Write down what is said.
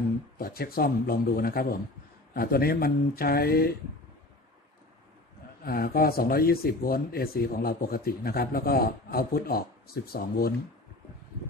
ตรวจเช็คซ่อมลองดูนะครับผมตัวนี้มันใช้ ก็ 220 โวลต์ AC ของเราปกตินะครับ แล้วก็ output ออก 12 โวลต์